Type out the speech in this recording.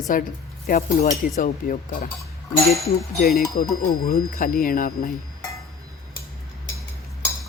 त्या फुलवातीचा उपयोग करा, म्हणजे तूप जेणेकरून ओघळून खाली येणार नाही.